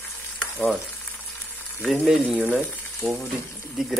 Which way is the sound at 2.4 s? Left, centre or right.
Right.